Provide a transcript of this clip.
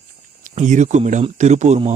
இருக்குமிடம் திருப்பூர்.